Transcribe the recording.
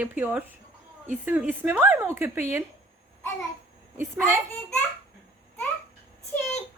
Yapıyor. İsmi var mı o köpeğin? Evet. İsmi ne? Adı da Çiçek.